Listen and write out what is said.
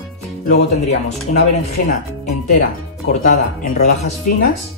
Luego tendríamos una berenjena entera cortada en rodajas finas.